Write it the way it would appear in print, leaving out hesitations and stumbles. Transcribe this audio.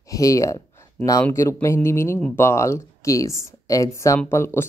Hair noun के रूप में हिंदी मीनिंग बाल, केस। एग्जाम्पल, उस।